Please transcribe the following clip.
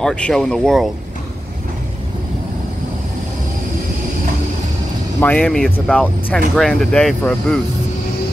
Art show in the world. Miami, it's about 10 grand a day for a booth.